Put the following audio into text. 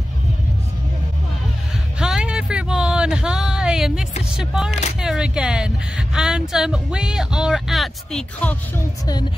Hi everyone, hi, and this is Shibari here again, and we are at the Carshalton